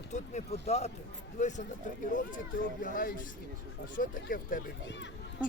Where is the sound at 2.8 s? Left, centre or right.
Left.